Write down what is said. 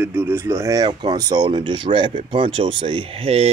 To do this little half console and just wrap it. Puncho say,